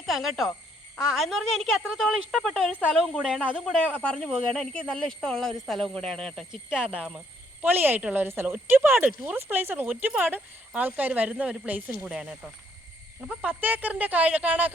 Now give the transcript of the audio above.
കേട്ടോ. എന്ന് പറഞ്ഞാൽ എനിക്ക് അത്രത്തോളം ഇഷ്ടപ്പെട്ട ഒരു സ്ഥലവും കൂടെയാണ്. അതും കൂടെ പറഞ്ഞു പോവുകയാണ്. എനിക്ക് നല്ല ഇഷ്ടമുള്ള ഒരു സ്ഥലവും കൂടെയാണ് കേട്ടോ ചിറ്റാർ ഡാം. പൊളിയായിട്ടുള്ള ഒരു സ്ഥലം. ഒരുപാട് ടൂറിസ്റ്റ് പ്ലേസാണ്, ഒരുപാട് ആൾക്കാർ വരുന്ന ഒരു പ്ലേസും കൂടെയാണ് കേട്ടോ. അപ്പോൾ 10 ഏക്കറിന്റെ കാണാൻ.